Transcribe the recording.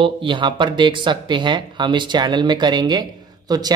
यहाँ पर देख सकते हैं हम इस चैनल में करेंगे तो।